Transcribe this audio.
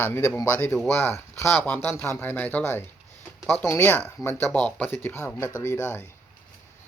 อันนี้เดี๋ยวผมวัดให้ดูว่าค่าความต้านทานภายในเท่าไหร่ เพราะตรงเนี้ยมันจะบอกประสิทธิภาพของแบตเตอรี่ได้